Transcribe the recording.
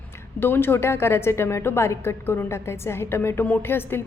दोन छोट्या आकाराचे टमॅटो बारीक कट करून टाकायचे आहे. टमॅटो मोठे असतील.